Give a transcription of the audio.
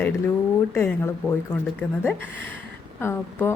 സൈഡിലോട്ട് ഞങ്ങൾ പോയിക്കൊണ്ടിരിക്കുന്നത്. അപ്പോൾ.